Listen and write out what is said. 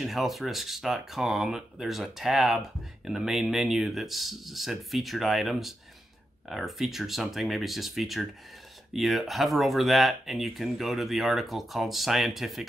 Healthrisks.com, there's a tab in the main menu that's said featured items or featured something, maybe it's just featured. You hover over that and you can go to the article called Scientific